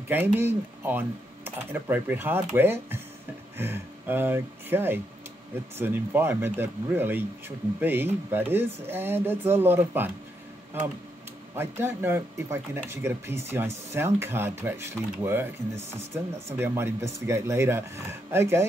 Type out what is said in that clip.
Gaming on inappropriate hardware. Okay, it's an environment that really shouldn't be, but is, and it's a lot of fun. I don't know if I can actually get a PCI sound card to actually work in this system. That's something I might investigate later. Okay.